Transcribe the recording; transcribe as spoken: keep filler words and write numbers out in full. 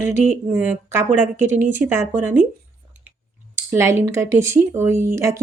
Already কাপড় আগে কেটে নিয়েছি, তারপর আমি লাইলিন কেটেছি ওই একই।